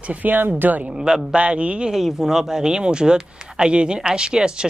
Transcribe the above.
عاطفی هم داریم و بقیه حیوانات، بقیه موجودات اگه دیدین اشکی از.